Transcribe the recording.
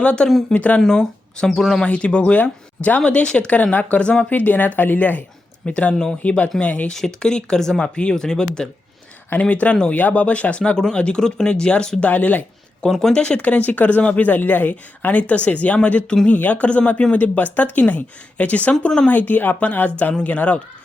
चला तर मित्रांनो, संपूर्ण माहिती बघूया, ज्यामध्ये शेतकऱ्यांना कर्जमाफी देण्यात आलेली आहे. मित्रांनो, ही बातमी आहे शेतकरी कर्जमाफी योजनेबद्दल. आणि मित्रांनो, याबाबत शासनाकडून अधिकृतपणे GR सुद्धा आलेला आहे. कोणकोणत्या शेतकऱ्यांची कर्जमाफी झालेली आहे आणि तसेच यामध्ये तुम्ही या कर्जमाफीमध्ये बसतात की नाही याची संपूर्ण माहिती आपण आज जाणून घेणार आहोत.